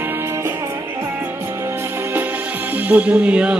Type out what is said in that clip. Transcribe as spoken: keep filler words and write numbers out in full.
Bu dünya.